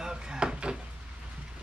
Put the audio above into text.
Okay.